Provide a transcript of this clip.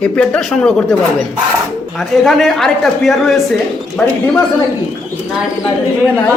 এই পেয়ারটা সংগ্রহ করতে পারবেন। আর এখানে আরেকটা পেয়ার রয়েছে। বাড়ি ডিম আছে নাকি? না, ডিমে নাই।